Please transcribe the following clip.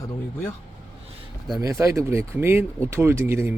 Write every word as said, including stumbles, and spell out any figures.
자동이고요. 그 다음에 사이드 브레이크 및 auto holding 기능입니다.